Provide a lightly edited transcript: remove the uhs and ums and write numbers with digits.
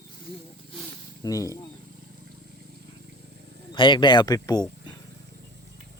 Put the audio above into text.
นี่ ไผอยากได้เอาไปปลูก